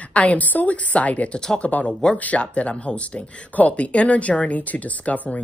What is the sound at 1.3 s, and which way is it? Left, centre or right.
Speech, centre.